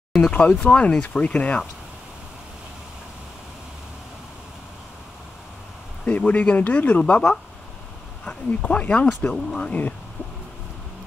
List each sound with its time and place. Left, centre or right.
0.3 s speech: left
6.0 s speech: left